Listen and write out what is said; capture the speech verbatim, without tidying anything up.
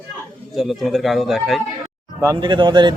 চলো তোমাদেরকে আরও দেখাই। বাম দিকে তোমাদের।